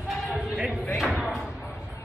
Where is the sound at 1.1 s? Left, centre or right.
Centre.